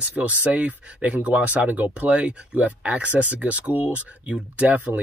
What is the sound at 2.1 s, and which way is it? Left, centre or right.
Speech, right.